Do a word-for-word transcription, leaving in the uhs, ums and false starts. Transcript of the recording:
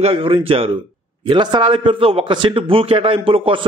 వివరించారు. ఇళ్ల స్థలాల పేరుతో ఒక్క సెంటు భూ కేటాయింపుల కోసం.